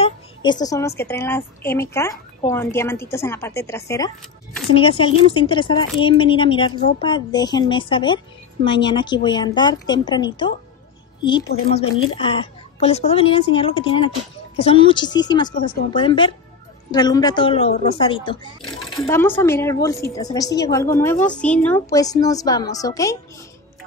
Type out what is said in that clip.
Estos son los que traen las MK con diamantitos en la parte trasera. Pues, amigas, si alguien está interesada en venir a mirar ropa, déjenme saber. Mañana aquí voy a andar tempranito y podemos venir a... Pues les puedo venir a enseñar lo que tienen aquí, que son muchísimas cosas. Como pueden ver, relumbra todo lo rosadito. Vamos a mirar bolsitas, a ver si llegó algo nuevo. Si no, pues nos vamos, ¿ok?